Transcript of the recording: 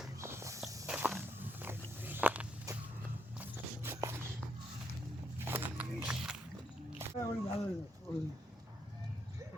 ভালো।